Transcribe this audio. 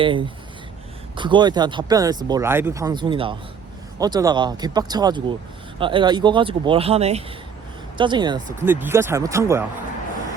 그거에 대한 답변을 했어. 뭐 라이브 방송이나 어쩌다가 개빡쳐가지고 아, 애가 이거 가지고 뭘 하네, 짜증이 났어. 근데 네가 잘못한 거야.